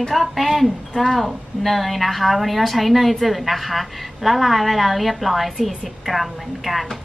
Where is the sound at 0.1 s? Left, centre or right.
Centre.